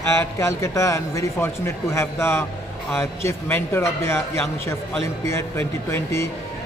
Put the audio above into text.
At Calcutta, and very fortunate to have the chief mentor of the Young Chef Olympiad 2020,